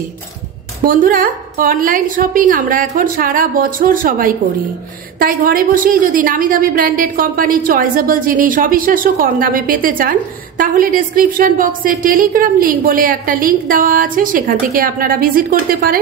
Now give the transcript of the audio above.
বন্ধুরা, online shopping আমরা এখন সারা বছর সবাই করি, তাই ঘরে বসেই যদি নামি দামি ব্র্যান্ডেড কোম্পানির চয়েসেবল জিনিস অবিশ্বাস্য কম দামে পেতে চান, তাহলে ডেসক্রিপশন বক্সে টেলিগ্রাম লিঙ্ক বলে একটা লিঙ্ক দেওয়া আছে, সেখান থেকে আপনারা ভিজিট করতে পারেন।